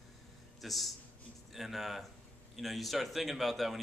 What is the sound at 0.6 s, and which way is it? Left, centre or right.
A man's voice, centre.